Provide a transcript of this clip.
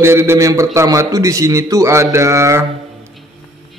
Redeem yang pertama tuh di sini tuh ada.